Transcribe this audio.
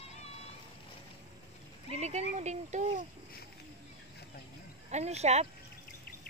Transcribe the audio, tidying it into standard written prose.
Diligan mo din to. Ano siya?